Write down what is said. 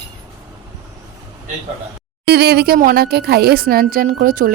এই কটা। দিদি এদিকে মনাকে খাইয়ে স্নান টান করে চলে।